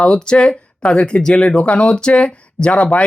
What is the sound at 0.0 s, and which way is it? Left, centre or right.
Speech, centre.